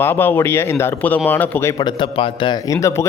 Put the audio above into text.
பாபாவுடைய இந்த அற்புதமான புகைப்படத்தை பார்த்தேன். இந்த